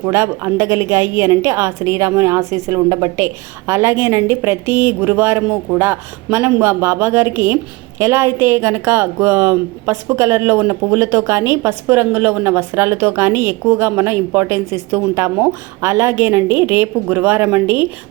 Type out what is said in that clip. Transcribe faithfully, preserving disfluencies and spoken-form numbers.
కూడా అందగలిగాయి అని అంటే ఆ శ్రీరాముని ఆశీస్సులు ఉండబట్టే. అలాగేనండి, ప్రతి గురువారము కూడా మనం బాబాగారికి ఎలా అయితే కనుక పసుపు కలర్లో ఉన్న పువ్వులతో కానీ పసుపు రంగులో ఉన్న వస్త్రాలతో కానీ ఎక్కువగా మనం ఇంపార్టెన్స్ ఇస్తూ ఉంటామో, అలాగేనండి రేపు గురువారం అండి.